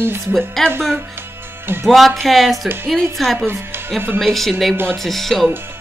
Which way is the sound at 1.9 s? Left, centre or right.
Centre.